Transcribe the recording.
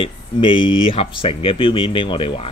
未合成嘅錶面俾我哋玩。